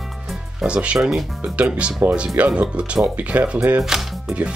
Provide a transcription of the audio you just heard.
as I've shown you, but don't be surprised if you unhook the top. Be careful here. If you